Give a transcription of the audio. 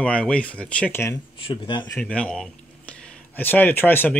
While I wait for the chicken, shouldn't be that long. I decided to try something.